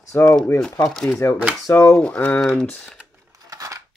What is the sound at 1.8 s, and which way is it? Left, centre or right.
Speech, left.